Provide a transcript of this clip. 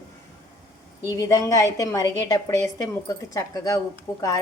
ఈ విధంగా అయితే మరిగేటప్పుడు వేస్తే ముక్కకి చక్కగా ఉప్పు కారం.